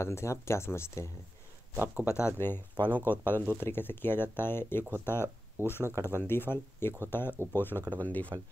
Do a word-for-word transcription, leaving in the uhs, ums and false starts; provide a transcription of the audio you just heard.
से आप क्या समझते हैं? तो आपको बता दें, फलों का उत्पादन दो तरीके से किया जाता है। एक होता है उष्णकटिबंधीय फल, एक होता है उपोष्णकटिबंधीय फल।